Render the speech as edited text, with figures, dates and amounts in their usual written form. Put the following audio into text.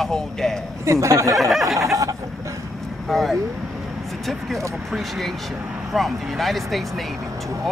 Whole dad. All right. Certificate of Appreciation from the United States Navy to